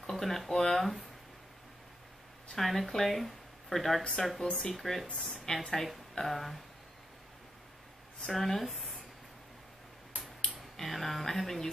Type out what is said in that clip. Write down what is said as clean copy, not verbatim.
Coconut oil, China clay for dark circle secrets, anti cernus. And I haven't used